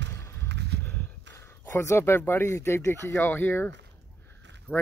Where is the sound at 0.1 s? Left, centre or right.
Left.